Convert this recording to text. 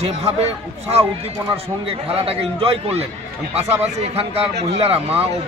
যেভাবে উৎসাহ উদ্দীপনার সঙ্গে খেলাটাকে এনজয় করলেন এবং পাশাপাশি এখানকার মহিলারা, মা ও